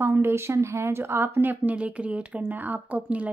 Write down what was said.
Foundation है जो आपने अपने लिए क्रिएट करना है, आपको अपनी लाइफ।